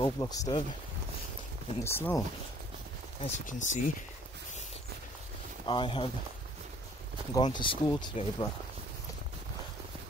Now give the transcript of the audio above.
Roblox dev in the snow. As you can see, I have gone to school today, but